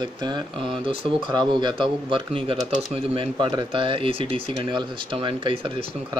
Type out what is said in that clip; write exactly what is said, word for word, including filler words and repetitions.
सकते हैं। दोस्तों वो ख़राब हो गया था, वो वर्क नहीं कर रहा था। उसमें जो मेन पार्ट रहता है ए C D C करने वाला सिस्टम एंड कई सारे सिस्टम ख़राब।